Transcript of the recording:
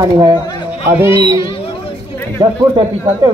है अभी जसपुर से पिछड़ते।